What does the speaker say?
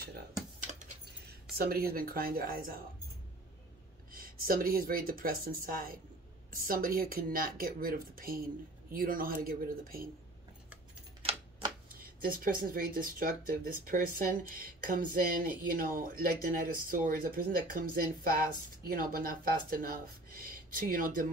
Shit up. Somebody has been crying their eyes out. Somebody who's very depressed inside. Somebody here cannot get rid of the pain. You don't know how to get rid of the pain. This person is very destructive. This person comes in, you know, like the Knight of Swords, a person that comes in fast, you know, but not fast enough to, you know,